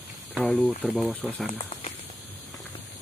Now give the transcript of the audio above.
Terlalu terbawa suasana.